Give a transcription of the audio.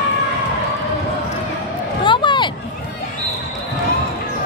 Throw it!